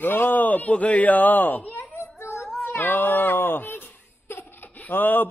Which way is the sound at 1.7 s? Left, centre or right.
Left.